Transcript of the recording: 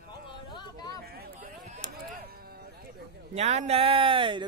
Nhanh đi.